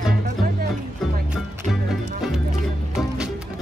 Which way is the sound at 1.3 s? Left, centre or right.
Centre.